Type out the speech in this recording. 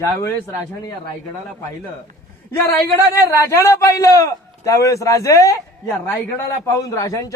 ज्यावेळेस राजाने या रायगडाला पाहिलं, या रायगडाने राजाला पाहिलं, त्यावेळेस राजे या रायगडाला पाहून राजांच्या.